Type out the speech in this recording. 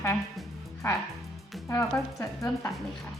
ค่ะ แล้วเราก็จะเริ่มตัดเลยค่ะ